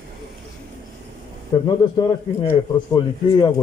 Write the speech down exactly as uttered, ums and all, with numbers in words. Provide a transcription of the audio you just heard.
Περνώντας τώρα στην προσχολική αγωγή.